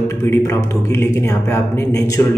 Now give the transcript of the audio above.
पीढ़ी प्राप्त होगी, लेकिन यहाँ पे आपने नेचुरली।